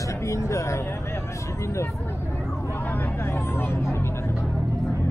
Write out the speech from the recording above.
骑兵的。